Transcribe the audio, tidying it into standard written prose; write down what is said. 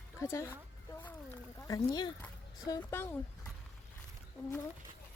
가자. 똥인가? 아니야. 솔방울. 엄마.